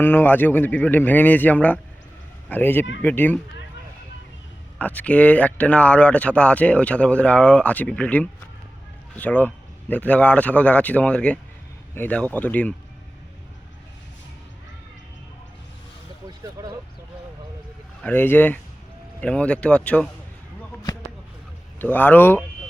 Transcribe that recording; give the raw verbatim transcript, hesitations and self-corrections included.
জন্য আজকেও কিন্তু পিঁপড়ের ডিম ভেঙে নিয়েছি আমরা। আর এই যে পিঁপড়ের ডিম, আজকে একটা না আরও একটা ছাতা আছে, ওই ছাতার ভেতরে আরও আছে পিঁপড়ের ডিম। তো চলো দেখতে থাকো, আরও ছাতাও দেখাচ্ছি তোমাদেরকে। এই দেখো কত ডিম। আর এই যে এর মধ্যে দেখতে পাচ্ছ। তো আরও।